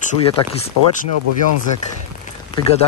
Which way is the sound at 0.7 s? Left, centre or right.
Right.